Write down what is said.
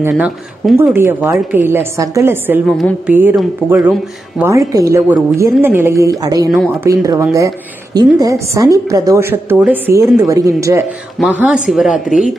உங்களுடைய வாழ்க்கையில சகல செல்வமும் பேரும் புகழும் வாழ்க்கையில ஒரு உயர்ந்த நிலையை அடையணும் அப்படின்றவங்க இந்த சனி பிரதோஷத்தோடு சேர்ந்து வருகின்ற மகா சிவராத்திரியை.